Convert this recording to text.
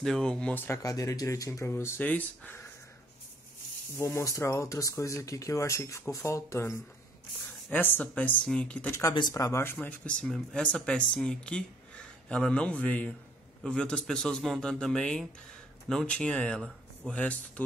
De eu mostrar a cadeira direitinho pra vocês, vou mostrar outras coisas aqui que eu achei que ficou faltando. Essa pecinha aqui, tá de cabeça pra baixo, mas fica assim mesmo. Essa pecinha aqui, ela não veio. Eu vi outras pessoas montando também, não tinha ela. O resto tudo.